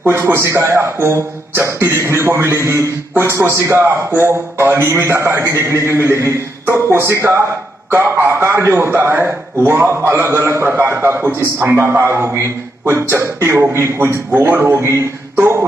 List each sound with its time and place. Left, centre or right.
0.0 s speech: right
7.9 s a man's voice: right